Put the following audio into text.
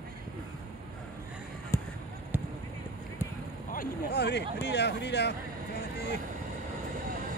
あ、いいね。あ、フリー、フリーだよ、フリーだよ。ペナルティー。